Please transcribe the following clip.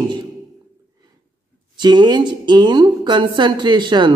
Change in concentration.